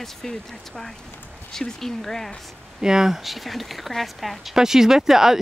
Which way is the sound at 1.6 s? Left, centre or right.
Centre.